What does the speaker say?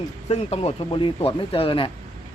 ซึ่งตำรวจชลบุรีตรวจไม่เจอเนี่ย